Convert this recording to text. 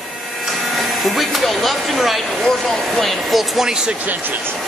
So we can go left and right in the horizontal plane a full 26 inches.